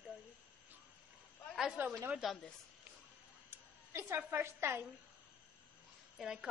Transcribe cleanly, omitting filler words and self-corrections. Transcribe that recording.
I swear we never done this. It's our first time. And I